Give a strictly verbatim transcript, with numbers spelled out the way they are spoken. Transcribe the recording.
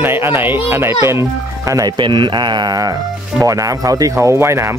ไหนอันไหนอันไหนเป็นอันไหนเป็นอ่าบ่อน้ำเขาที่เขาว่ายน้ำ